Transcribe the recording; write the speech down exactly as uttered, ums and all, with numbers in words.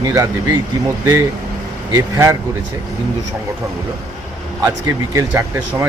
দেবে। ইতিমধ্যে এফআইআর করেছে হিন্দু সংগঠনগুলো। আজকে বিকেল চারটের সময়।